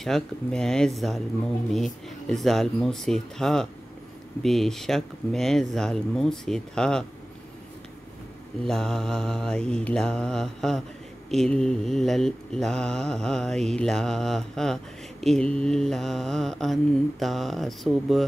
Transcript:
शक मैं ज़ालिमों से था, बेशक मैं ज़ालिमों से था। ला इलाहा इल्ला अंता।